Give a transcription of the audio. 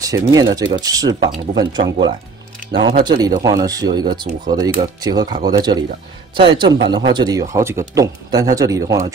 前面的这个翅膀的部分转过来，然后它这里的话呢是有一个组合的一个结合卡扣在这里的。在正版的话，这里有好几个洞，但它这里的话呢，